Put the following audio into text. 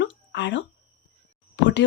আরও ফুটে।